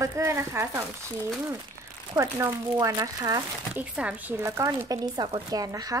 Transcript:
บอร์เกอร์นะคะ2ชิ้น ขวดนมวัวนะคะ อีก3ชิ้น แล้วก็นี้เป็นดินสอกดแกนนะคะ